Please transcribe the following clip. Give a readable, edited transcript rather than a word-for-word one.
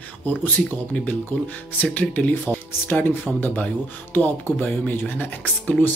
और उसी को आपने बिल्कुल strictly starting from the bio। तो आपको बायो में जो है ना एक्सक्लूसिव।